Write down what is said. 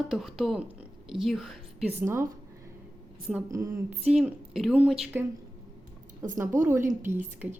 Хто їх впізнав, ці рюмочки з набору "Олімпійський".